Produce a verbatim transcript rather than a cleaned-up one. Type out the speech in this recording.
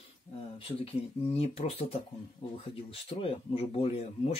Все-таки не просто так он выходил из строя, уже более мощный.